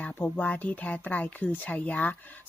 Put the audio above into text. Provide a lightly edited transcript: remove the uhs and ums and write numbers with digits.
พบว่าที่แท้ไตรคือชัยยะ